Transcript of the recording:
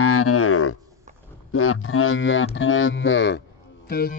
Pa drama-drama.